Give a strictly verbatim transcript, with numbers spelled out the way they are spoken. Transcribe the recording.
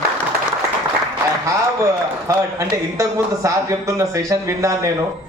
I have heard, అంటే ఇంతకు ముందు సార్ చెప్తున్న సెషన్ విన్నాను నేను.